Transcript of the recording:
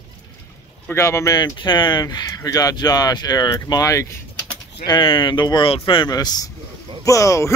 We got my man Ken, we got Josh, Eric, Mike, and the world famous Bo.